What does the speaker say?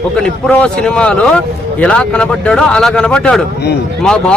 ఒక నిప్పురవ్వ సినిమాలో ఎలా కనబడ్డాడో అలా కనబడ్డాడు. మా.